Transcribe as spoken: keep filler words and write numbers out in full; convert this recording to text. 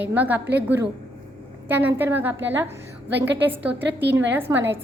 मग आपले गुरु. त्यानंतर मग आपल्याला व्यंकटेश स्तोत्र तीन वेळास म्हणायचं.